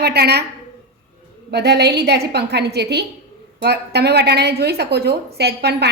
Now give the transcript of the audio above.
વટાણા બધા લઈ લીધા છે પંખા નીચેથી. તમે વટાણાને જોઈ શકો છો, સહેજ પણ.